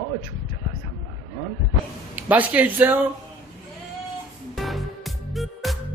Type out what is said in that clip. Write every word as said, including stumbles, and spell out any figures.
중짜가 삼만 원. 맛있게 해주세요.